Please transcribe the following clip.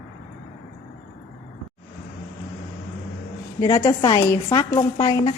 เดี๋ยวเราจะใส่ฟักลงไปนะคะ